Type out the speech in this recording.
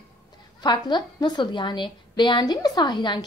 Farklı? Nasıl yani? Beğendin mi sahiden?